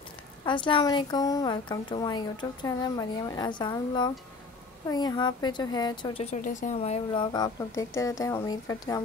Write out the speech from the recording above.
अस्सलाम वालेकुम, welcome to my YouTube channel Maryam Azaan vlog. तो यहाँ पे जो है छोटे छोटे से हमारे व्लॉग आप लोग देखते रहते हैं। उम्मीद करती हूँ।